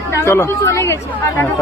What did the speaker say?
চলো। চলে গেছে। হ্যাঁ।